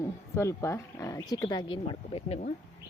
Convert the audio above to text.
ಸ್ವಲ್ಪ ಚಿಕ್ಕದಾಗಿ ಏನು ಮಾಡ್ಕೋಬೇಕು ನೀವು.